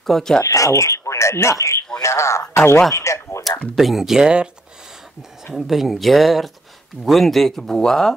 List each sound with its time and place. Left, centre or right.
0.0 s speech: centre
0.4 s a sound: left
2.0 s speech: left
2.9 s a sound: left
3.7 s speech: centre
5.5 s speech: centre